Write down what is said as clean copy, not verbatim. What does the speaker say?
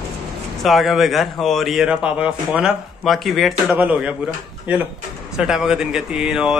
सो आ गया भाई घर और ये रहा पापा का फ़ोन। अब बाकी वेट तो डबल हो गया पूरा। ये लो सर, टाइम हो गया दिन के 3 और।